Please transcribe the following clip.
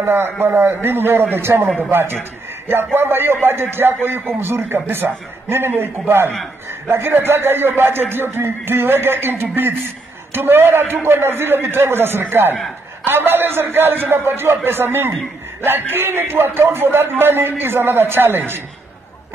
Bwana Ndindi Nyoro, the chairman of the budget, ya kwamba hiyo budget yako iko mzuri kabisa, mimi nimeikubali, lakini nataka hiyo budget hiyo tuiweke into bits. Tumeona tuko na zile vitengo za serikali ambazo serikali zinapatiwa pesa mingi, lakini to account for that money is another challenge.